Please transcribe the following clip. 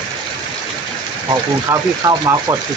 ขอบคุณครับที่เข้ามากดติด